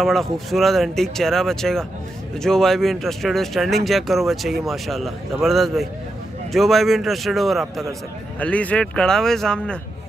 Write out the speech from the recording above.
बड़ा खूबसूरत एंटीक चेहरा बच्चे का। तो जो भाई भी इंटरेस्टेड है, स्टैंडिंग चेक करो बच्चे की, माशाल्लाह ज़बरदस्त भाई। जो भाई भी इंटरेस्टेड हो वो राब्ता कर सकते हैं। अली सेठ खड़ा हुआ है सामने।